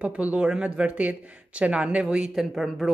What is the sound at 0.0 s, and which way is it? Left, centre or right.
Speech, centre.